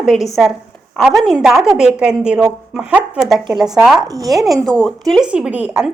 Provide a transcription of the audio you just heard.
ಬೇಡಿ sir, ಅವನಿಂದಾಗಬೇಕೆಂದಿರೋ ಮಹತ್ವದ ಕೆಲಸ ಏನೆಂದು ತಿಳಿಸಿಬಿಡಿ.